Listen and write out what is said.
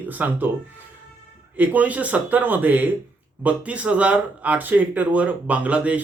सांगतो. 1970मध्ये 32,800 हेक्टरवर बांगलादेश.